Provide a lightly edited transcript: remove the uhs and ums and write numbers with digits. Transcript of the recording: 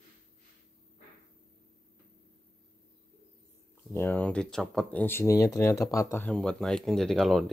Yang dicopot sininya ternyata patah yang buat naikin, jadi kalau